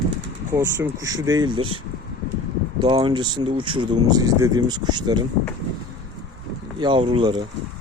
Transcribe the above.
Kostüm kuşu değildir. Daha öncesinde uçurduğumuz, izlediğimiz kuşların yavruları.